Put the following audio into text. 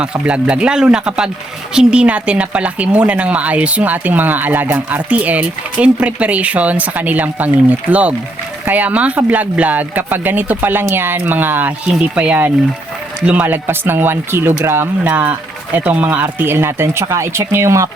Ka-vlog-vlog, lalo na kapag hindi natin napalaki muna ng maayos yung ating mga alagang RTL in preparation sa kanilang pangingitlog. Kaya mga ka-vlog-vlog, kapag ganito pa lang yan, mga hindi pa yan lumalagpas ng 1 kilogram na itong mga RTL natin. Tsaka i-check nyo yung mga